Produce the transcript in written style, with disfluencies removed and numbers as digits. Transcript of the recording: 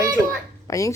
ไปยิง